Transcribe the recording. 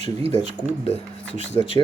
Czy widać, kurde, coś za ciemno.